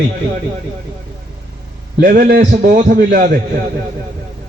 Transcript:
ലെവലേശ ബോധമില്ലാതെ.